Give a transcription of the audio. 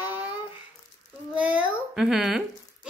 Blue. Mm-hmm.